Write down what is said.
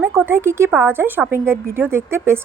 কোথায় কী কী পাওয়া যায় shopping guide video দেখতে পেজ।